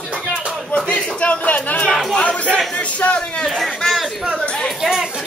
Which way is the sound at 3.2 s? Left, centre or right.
Centre.